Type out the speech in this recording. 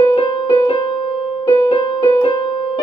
(no speech)